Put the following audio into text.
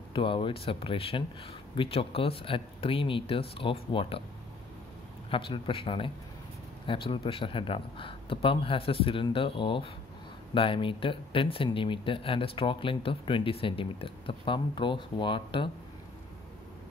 To avoid separation, which occurs at 3 meters of water. Absolute പ്രഷറാണ്, absolute pressure ഹെഡാണ്. The pump has a cylinder of diameter 10 centimeter and a stroke length of 20 centimeter. The pump draws water.